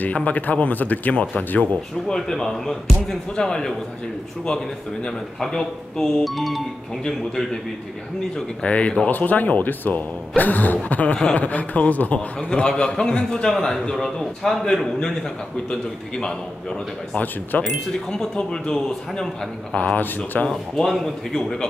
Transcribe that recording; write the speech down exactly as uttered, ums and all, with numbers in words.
한 바퀴 타보면서 느낌은 어떤지 요거. 출고할 때 마음은 평생 소장하려고 사실 출고하긴 했어. 왜냐면 가격도 이 경쟁 모델 대비 되게 합리적인. 에이, 너가 소장이 어딨어. 평소. 평소. 어, 평생, 아, 평생 소장은 아니더라도 차 한 대를 오 년 이상 갖고 있던 적이 되게 많어. 여러 대가 있어. 아, 진짜? 엠쓰리 컨버터블도 사 년 반인가 아, 진짜? 좋아하는 건 되게 오래 갖고.